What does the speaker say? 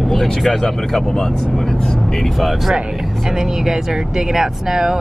We'll hit you guys up in a couple months when it's 85, 70. Right, so. And then you guys are digging out snow.